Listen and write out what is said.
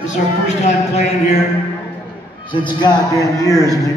This is our first time playing here since goddamn years.